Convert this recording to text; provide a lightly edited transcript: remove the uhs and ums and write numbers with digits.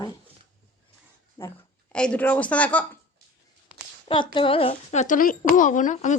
দেখো এই দুটোর অবস্থা দেখো। রাত্রেবেলা আমি ঘুমাবো না, আমি।